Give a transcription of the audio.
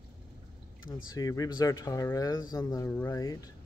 Let's see, Rebazar Tarzs on the right.